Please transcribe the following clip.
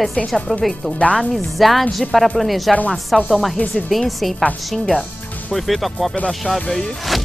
Adolescente aproveitou da amizade para planejar um assalto a uma residência em Ipatinga. Foi feita a cópia da chave aí.